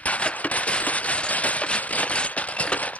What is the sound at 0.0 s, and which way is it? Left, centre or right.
Fireworks, left.